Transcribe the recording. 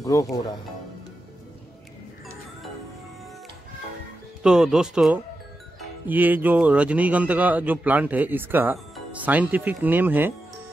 Grow हो रहा है। तो दोस्तों, ये जो रजनीगंधा का जो प्लांट है इसका साइंटिफिक नेम है।